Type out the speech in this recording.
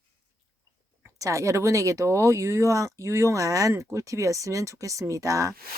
자, 여러분에게도 유용한 꿀팁이었으면 좋겠습니다.